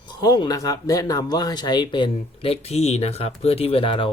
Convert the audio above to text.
ห้องนะครับ แนะนำว่าให้ใช้เป็นเลขที่นะครับ เพื่อที่เวลาเรา